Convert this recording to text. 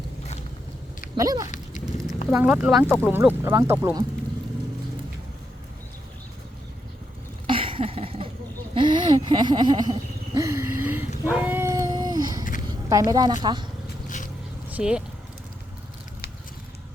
มาเร็วมา ระวังรถระวังตกหลุมลูกระวังตกหลุม ไปไม่ได้นะคะ ชี้